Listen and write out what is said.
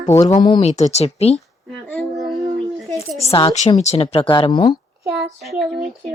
పూర్వము మీతో చెప్పి సాక్ష్యమిచ్చిన ప్రకారము.